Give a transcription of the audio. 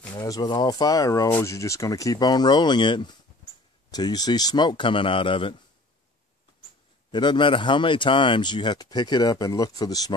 And as with all fire rolls, you're just going to keep on rolling it till you see smoke coming out of it. It doesn't matter how many times you have to pick it up and look for the smoke.